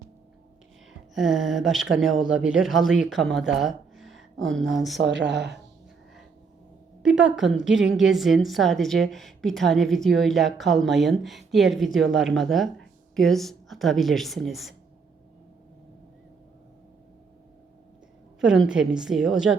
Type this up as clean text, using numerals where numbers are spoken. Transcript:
Başka ne olabilir? Halı yıkamada. Ondan sonra bir bakın, girin, gezin. Sadece bir tane videoyla kalmayın. Diğer videolarıma da göz atabilirsiniz. Fırın temizliği, ocak.